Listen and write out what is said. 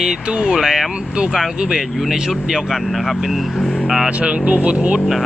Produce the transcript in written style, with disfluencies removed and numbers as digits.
มีตู้แหลมตู้กลางตู้เบสอยู่ในชุดเดียวกันนะครับ เป็น เชิงตู้บลูทูธนะ